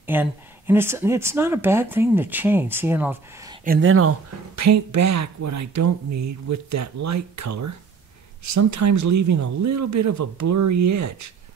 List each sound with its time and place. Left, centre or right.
0.0 s speech: centre
3.6 s speech: right